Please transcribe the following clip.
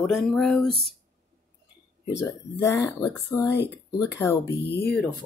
Goldenrose. Here's what that looks like. Look how beautiful.